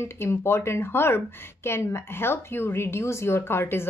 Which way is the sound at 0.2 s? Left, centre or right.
Left.